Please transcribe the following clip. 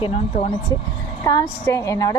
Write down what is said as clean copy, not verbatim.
காமிக்கணும்னு தோணுச்சு, காமிச்சிட்டேன். என்னோட.